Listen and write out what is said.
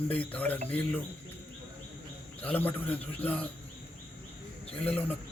తాగడానికి నీళ్లు చాలా మటుకు నేను చూసిన చేళ్ళలో ఉన్న.